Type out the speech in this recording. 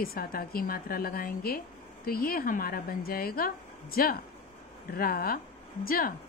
के साथ आ की मात्रा लगाएंगे तो ये हमारा बन जाएगा ज, रा, ज।